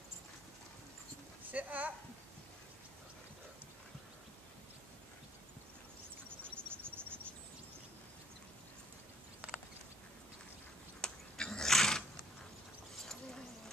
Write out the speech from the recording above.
Sit up.